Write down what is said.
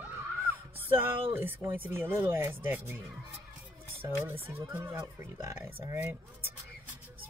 So it's going to be a little ass deck reading. So let's see what comes out for you guys, all right?